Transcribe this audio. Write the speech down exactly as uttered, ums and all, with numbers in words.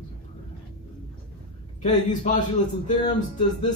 Okay, use postulates and theorems. Does this